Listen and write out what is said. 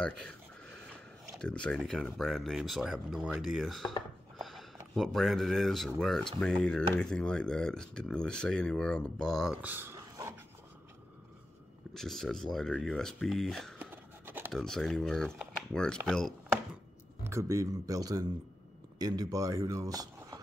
Didn't say any kind of brand name, so I have no idea what brand it is or where it's made or anything like that. It didn't really say anywhere on the box. It just says LighterUSB. Doesn't say anywhere where it's built. Could be even built in Dubai, who knows.